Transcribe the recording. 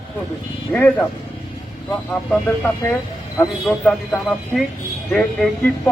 ভেঙে যাবে। তো আপনাদের কাছে আমি জোর দাবি জানাচ্ছি যে এই কীট।